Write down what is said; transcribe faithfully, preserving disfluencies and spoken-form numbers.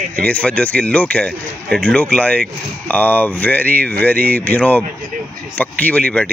इस वक्त जो इसकी लुक है, it look like very very you know पक्की वाली पैटी।